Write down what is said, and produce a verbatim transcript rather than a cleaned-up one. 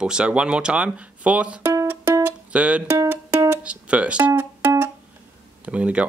So one more time, fourth, third, first. Then we're gonna go